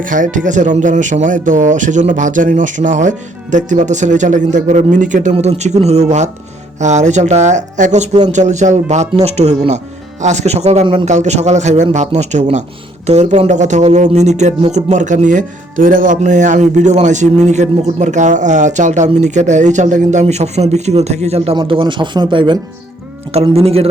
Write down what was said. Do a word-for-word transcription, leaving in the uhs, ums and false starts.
খায়, ঠিক আছে, রমজানের সময়। তো সেজন্য ভাত জানি নষ্ট না হয়। দেখতে পাচ্ছেন এই চালটা কিন্তু একবারে মিনিকেটের মতন চিকন হইব ভাত। আর এই চালটা একস পুরান চাল, চাল ভাত নষ্ট হইব না। আজকে সকালে রানবেন, কালকে সকালে খাইবেন, ভাত নষ্ট হইব না। তো এরপর আমরা কথা হলো মিনিকেট মুকুট মার্কা নিয়ে। তো এর আগে আপনি আমি ভিডিও বানাইছি মিনিকেট মুকুট মার্কা চালটা মিনিকেট। এই চালটা কিন্তু আমি সবসময় বিক্রি করে থাকি। এই চালটা আমার দোকানে সবসময় পাইবেন, কারণ মিনিকেটের।